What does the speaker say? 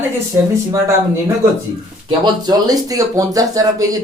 যে শ্রেণী সীমাটা আমি নির্ণয় করছি, কেবল 40 থেকে 50 চারা পেয়ে।